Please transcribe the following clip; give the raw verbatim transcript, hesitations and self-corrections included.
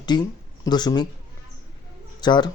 দশমিক চার।